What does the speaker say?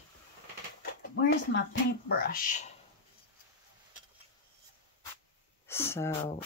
Where's my paintbrush? So